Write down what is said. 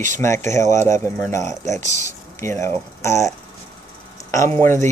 Smack the hell out of him or not. That's, you know, I'm one of these.